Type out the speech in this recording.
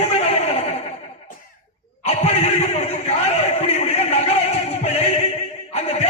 அப்படி இருக்கும் பொழுது காரைக்குடியுடைய நகராட்சி குப்பையை அந்த.